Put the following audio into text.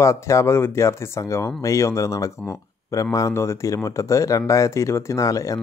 അധ്യാപക വിദ്യാർത്ഥി സംഗമം മെയ് 1-ന് നടക്കുന്നു. ബ്രഹ്മാനന്ദോദയ തിരുമുറ്റത്ത് 2024 എന്ന.